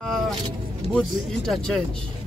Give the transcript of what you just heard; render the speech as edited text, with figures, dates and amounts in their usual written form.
Mbudzi Interchange.